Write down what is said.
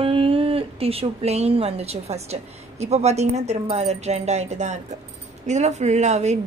Full tissue plain வந்துச்சு first. இப்போ பார்த்தீங்கன்னா திரும்ப அது ட்ரெண்ட் ஆகிட்டு தான் இருக்குது. இதில் ஃபுல்லாகவே.